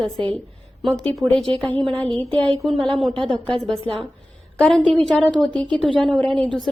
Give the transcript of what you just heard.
असेल. मग ती पुढे जे काही म्हणाली ते ऐकून मला मोठा धक्काच बसला, कारण ती विचारत होती की तुझ्या नवऱ्याने दुसरं